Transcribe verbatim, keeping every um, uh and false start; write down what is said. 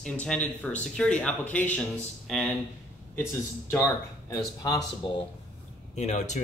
Intended for security applications, and it's as dark as possible, you know, to